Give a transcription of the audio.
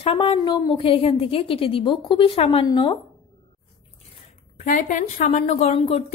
সামান্য মুখের এখান থেকে কেটে দিব, খুবই সামান্য। ফ্রাই প্যান সামান্য গরম করতে।